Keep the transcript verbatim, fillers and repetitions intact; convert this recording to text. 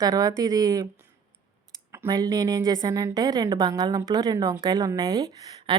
తర్వాత ఇది మళ్ళీ నేనేం చేశానంటే రెండు బంగాళదుంపలు, రెండు వంకాయలు ఉన్నాయి. ఆ.